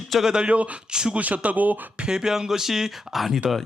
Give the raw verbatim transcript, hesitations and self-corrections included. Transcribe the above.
십자가에 달려 죽으셨다고 패배한 것이 아니다.